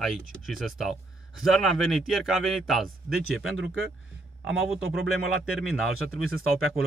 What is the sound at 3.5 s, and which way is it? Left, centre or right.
Speech, right.